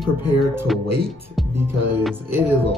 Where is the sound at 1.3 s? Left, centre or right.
Centre.